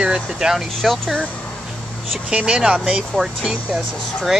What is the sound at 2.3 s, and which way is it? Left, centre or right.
Speech, centre.